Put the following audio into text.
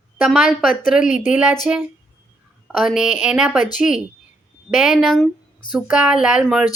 તમાલપત્ર લીધેલા છે અને એના પછી 2 નંગ સૂકા લાલ મરચાં.